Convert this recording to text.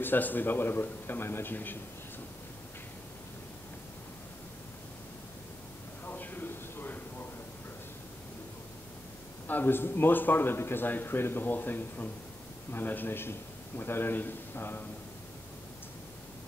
Obsessively about whatever got my imagination. So. How true is the story of Mormon Press? I was most proud of it because I created the whole thing from my imagination without any.